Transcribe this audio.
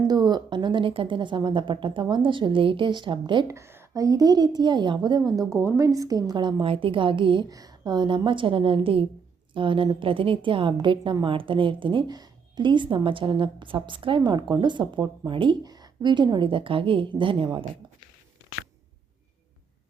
ಒಂದು 11ನೇ ಕಂತಿನ ಸಂಬಂಧಪಟ್ಟಂಥ ಒಂದಷ್ಟು ಲೇಟೆಸ್ಟ್ ಅಪ್ಡೇಟ್. ಇದೇ ರೀತಿಯ ಯಾವುದೇ ಒಂದು ಗೌರ್ಮೆಂಟ್ ಸ್ಕೀಮ್ಗಳ ಮಾಹಿತಿಗಾಗಿ ನಮ್ಮ ಚಾನಲ್ನಲ್ಲಿ ನಾನು ಪ್ರತಿನಿತ್ಯ ಅಪ್ಡೇಟ್ನ ಮಾಡ್ತಾನೆ ಇರ್ತೀನಿ. ಪ್ಲೀಸ್ ನಮ್ಮ ಚಾನಲ್ನ ಸಬ್ಸ್ಕ್ರೈಬ್ ಮಾಡಿಕೊಂಡು ಸಪೋರ್ಟ್ ಮಾಡಿ. ವಿಡಿಯೋ ನೋಡಿದ್ದಕ್ಕಾಗಿ ಧನ್ಯವಾದಗಳು.